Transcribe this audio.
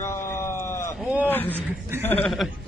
О!